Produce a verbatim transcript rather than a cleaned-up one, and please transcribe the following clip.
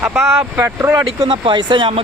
അപ്പോൾ ആ പെട്രോൾ അടിക്കുന്ന പൈസ നമുക്ക്.